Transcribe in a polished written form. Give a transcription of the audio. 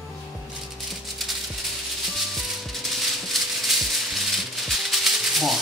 哇！